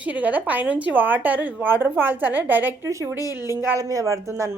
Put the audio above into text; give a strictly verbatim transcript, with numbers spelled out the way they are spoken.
చూసిర్రు కదా, పైనుంచి water water falls అనేది డైరెక్ట్ శివుడి లింగాల మీద పడుతుంది.